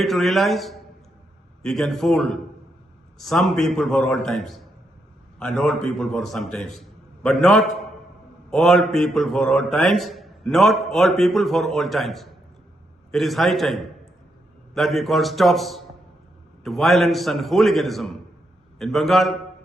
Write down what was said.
To realize you can fool some people for all times and all people for some times, but not all people for all times, not all people for all times. It is high time that we call stops to violence and hooliganism in Bengal.